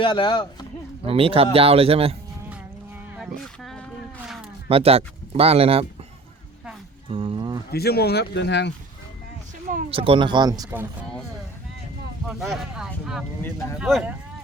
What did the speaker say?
แล้ว มีขับยาวเลยใช่ไหม สวัสดีค่ะ มาจากบ้านเลยนะครับ ค่ะ กี่ชั่วโมงครับเดินทาง สกลนครสกลนคร นิดๆนะครับ